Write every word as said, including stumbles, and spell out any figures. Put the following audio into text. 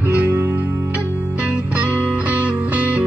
(no speech)